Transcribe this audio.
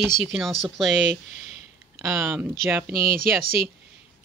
You can also play Japanese. Yeah, see,